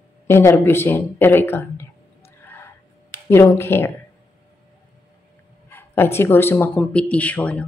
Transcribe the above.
Ninervyusin, pero ikaw hindi. You don't care. Kahit siguro sa mga competition, no?